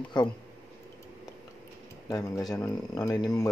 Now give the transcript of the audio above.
Đây mọi người xem nó lên đến.